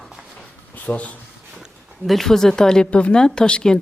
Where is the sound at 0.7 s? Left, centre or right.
Left.